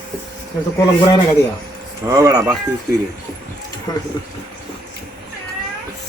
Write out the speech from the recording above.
তো কলম করে না দিয়া। হ্যাঁ বেড়া বাস্তি তুই রে।